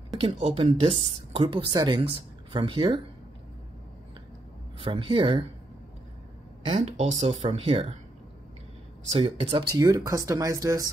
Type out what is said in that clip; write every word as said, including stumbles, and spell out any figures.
You can open this group of settings from here, from here, and also from here. So it's up to you to customize this.